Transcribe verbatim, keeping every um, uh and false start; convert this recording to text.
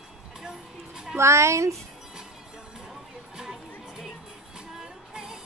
Lines.